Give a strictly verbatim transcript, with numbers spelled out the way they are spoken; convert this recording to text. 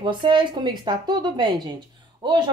Vocês, comigo está tudo bem, gente. Hoje